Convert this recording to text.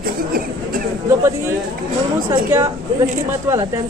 द्रौपदी मुर्मूसारख्या व्यक्तिमत्वाला.